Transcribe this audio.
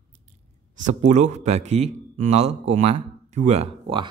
10 bagi 0,2. Wah,